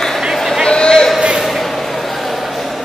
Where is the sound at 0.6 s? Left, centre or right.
Left.